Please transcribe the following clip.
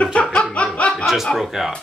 It couldn't move. It just broke out.